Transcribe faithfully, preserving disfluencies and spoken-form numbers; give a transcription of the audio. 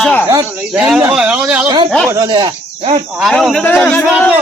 હેડ, હેડ, હેડ, હેડ.